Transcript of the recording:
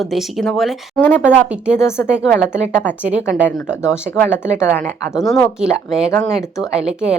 ഉദ്ദേശിക്കുന്ന പോലെ. അങ്ങനെ ഇപ്പോൾ ഇതാ പിറ്റേ ദിവസത്തേക്ക് വെള്ളത്തിലിട്ട പച്ചരിയൊക്കെ ഉണ്ടായിരുന്നു കേട്ടോ. ദോശയ്ക്ക് വെള്ളത്തിലിട്ടതാണ്, അതൊന്നും നോക്കിയില്ല, വേഗം അങ്ങ് എടുത്തു. അതിലേക്ക്.